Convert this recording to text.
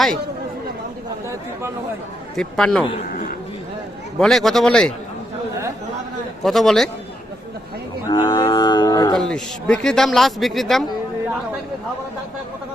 ভাই 53 বলে, কত বলে? কত বলে? 45। বিক্রির দাম, লাস্ট বিক্রির দাম?